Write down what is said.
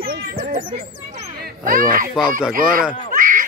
Aí uma falta agora.